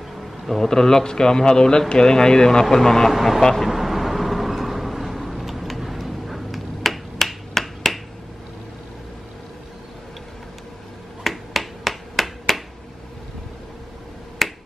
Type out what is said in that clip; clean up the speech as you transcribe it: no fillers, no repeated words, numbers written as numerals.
Los otros locks que vamos a doblar queden ahí de una forma más fácil.